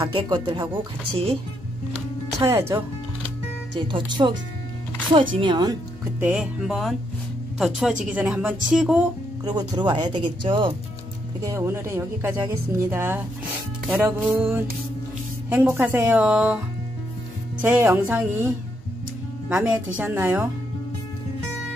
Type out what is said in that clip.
밖에 것들하고 같이 쳐야죠. 이제 더 추워지면 그때 한번 더 추워지기 전에 한번 치고 그리고 들어와야 되겠죠. 그게 오늘은 여기까지 하겠습니다. 여러분 행복하세요. 제 영상이 마음에 드셨나요?